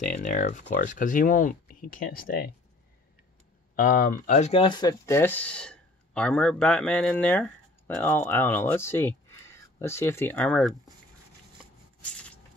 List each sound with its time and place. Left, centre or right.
0.0 s speech: left
3.7 s speech: left; by 10.7 s centre
12.0 s a sound: centre